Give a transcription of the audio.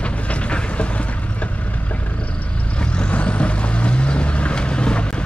(no speech)